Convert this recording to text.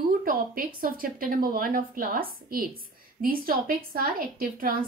Two topics of chapter number 1 of class 8. These topics are active transport.